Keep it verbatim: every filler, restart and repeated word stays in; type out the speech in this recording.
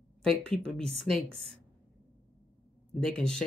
Fake people be snakes. They can shake.